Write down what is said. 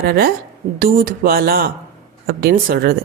தூத்வாலா அப்படின்னு சொல்கிறது.